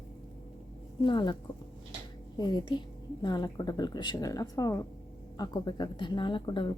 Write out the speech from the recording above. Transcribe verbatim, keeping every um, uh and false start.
ನಾಲ್ಕು. ಈ ರೀತಿ ನಾಲ್ಕು ಡಬಲ್ ಕ್ರೋಶಗಳನ್ನ ಫಾ ಹಾಕೋಬೇಕಾಗುತ್ತೆ. ನಾಲ್ಕು ಡಬಲ್.